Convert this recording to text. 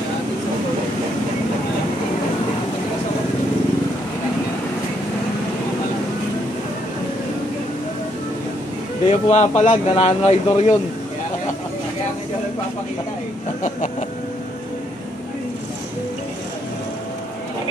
Hindi yung pumapalag, nananrider yun. Kaya nga hindi ako nagpapakita eh.